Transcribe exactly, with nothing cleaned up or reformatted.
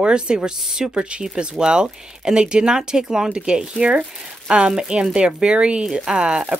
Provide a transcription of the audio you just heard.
They were super cheap as well, and they did not take long to get here. Um, and they're very uh,